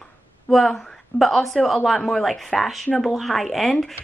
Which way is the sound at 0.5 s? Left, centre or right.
Centre.